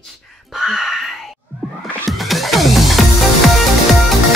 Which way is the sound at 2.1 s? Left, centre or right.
Centre.